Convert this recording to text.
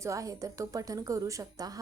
जो आहे तर तो पठण करू शकता. हा.